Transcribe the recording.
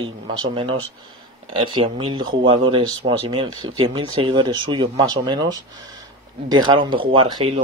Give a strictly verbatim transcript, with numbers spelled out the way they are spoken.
Y más o menos cien mil jugadores, bueno, cien mil seguidores suyos más o menos, dejaron de jugar Halo.